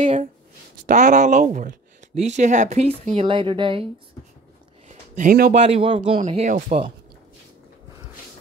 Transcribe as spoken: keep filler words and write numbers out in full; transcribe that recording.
Start all over. At least you have peace in your later days. Ain't nobody worth going to hell for.